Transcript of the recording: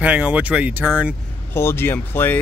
Depending on which way you turn, hold you in place.